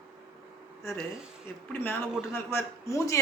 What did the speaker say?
சரி, எப்படி மேலே போட்டிருந்தாலும் மூஞ்சி.